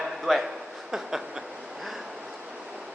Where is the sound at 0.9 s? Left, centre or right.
Centre.